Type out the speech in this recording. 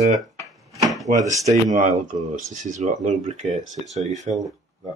where the steam oil goes. This is what lubricates it. So you fill that